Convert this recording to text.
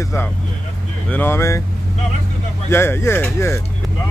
Out. You know what I mean? No, that's good enough right Yeah.